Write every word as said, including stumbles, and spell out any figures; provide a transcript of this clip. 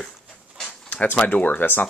That's my door. That's not